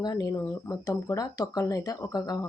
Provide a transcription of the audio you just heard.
నేను మొత్తం కూడా తొక్కలను అయితే ఒక